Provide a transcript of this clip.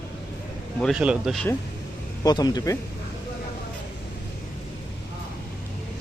বরিশালের উদ্দেশ্যে প্রথম ট্রিপে।